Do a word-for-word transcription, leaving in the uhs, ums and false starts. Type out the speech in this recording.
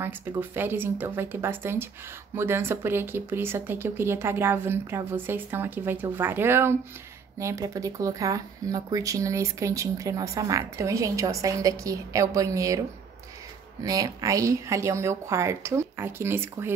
Marcos pegou férias, então vai ter bastante mudança por aqui, por isso até que eu queria tá gravando pra vocês. Então aqui vai ter o varão, né, pra poder colocar uma cortina nesse cantinho pra nossa amada. Então, gente, ó, saindo aqui é o banheiro, né, aí ali é o meu quarto, aqui nesse corredor.